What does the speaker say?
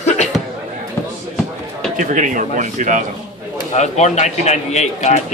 I keep forgetting you were born in 2000. I was born in 1998, god.